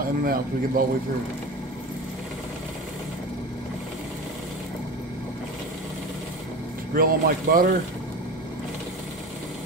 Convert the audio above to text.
In and out till we get it all the way through. Just grill them like butter.